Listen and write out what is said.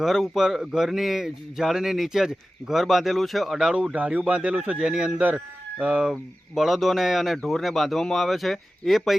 ઘર ઉપર, ઘરની ઝાડની નીચે જ ઘર બાંધેલું છે, અડાળું ઢાળિયું બાંધેલું છે, જેની અંદર બળદોને અને ઢોરને બાંધવામાં આવે છે. એ પૈકી.